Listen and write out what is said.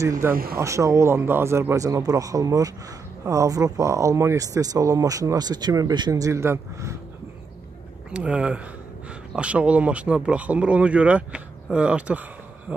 İldən aşağı olanda Azərbaycana buraxılmır. Avropa, Almaniya istehsalı olan maşınlar isə 2005-ci ildən aşağı olan maşınlar buraxılmır. Ona görə artıq.